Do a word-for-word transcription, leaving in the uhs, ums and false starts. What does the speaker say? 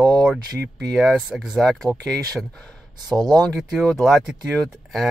G P S exact location. So longitude, latitude,